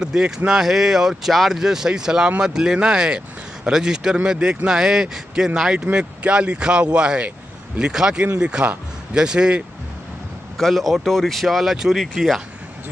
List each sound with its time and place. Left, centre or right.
0.0 s speech: centre
10.6 s speech: centre